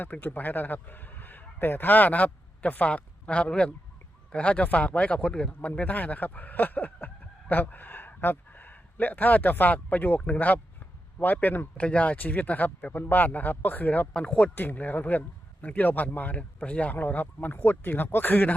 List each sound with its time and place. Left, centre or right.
0.0 s a man's voice: left
11.8 s speech: centre
14.1 s speech: centre
14.5 s speech: left